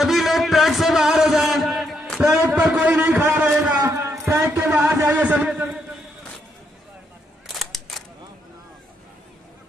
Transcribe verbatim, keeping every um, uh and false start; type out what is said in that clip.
सभी लोग ट्रैक से बाहर हो जाएं, ट्रैक पर कोई नहीं खड़ा रहेगा, ट्रैक के बाहर जाइए सभी।